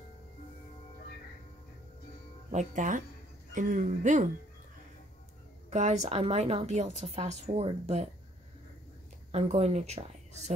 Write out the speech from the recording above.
Like that, and boom. Guys, I might not be able to fast forward, but I'm going to try. So.